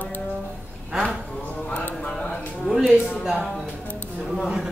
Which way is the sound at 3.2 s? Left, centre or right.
Centre.